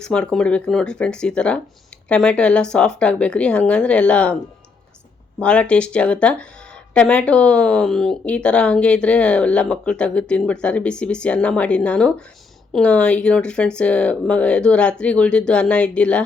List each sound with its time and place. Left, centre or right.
0.0 s speech: centre
5.4 s speech: centre